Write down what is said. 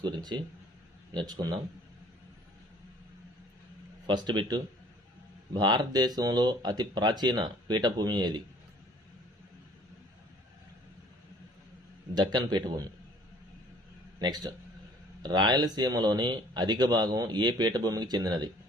గురించి నేర్చుకుందాం. First bit, భారతదేశంలో అతి ప్రాచీన పీఠభూమి ఏది? దక్కన్ పీఠభూమి. నెక్స్ట్, రాయలసీమలోని అధిక భాగం ఏ పీఠభూమికి చెందినది?